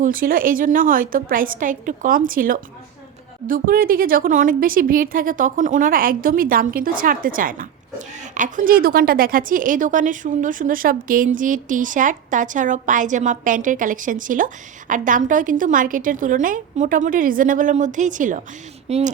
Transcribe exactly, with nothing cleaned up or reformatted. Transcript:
ছিল, এই জন্য হয়তো প্রাইসটা একটু কম ছিল। দুপুরের দিকে যখন অনেক বেশি ভিড় থাকে তখন ওনারা একদমই দাম কিন্তু ছাড়তে চায় না। এখন যেই দোকানটা দেখাচ্ছি, এই দোকানে সুন্দর সুন্দর সব গেঞ্জি, টি শার্ট, তাছাড়াও পায়জামা, প্যান্টের কালেকশন ছিল। আর দামটাও কিন্তু মার্কেটের তুলনায় মোটামুটি রিজনেবলের মধ্যেই ছিল।